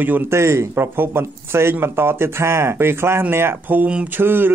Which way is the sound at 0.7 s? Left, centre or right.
Right.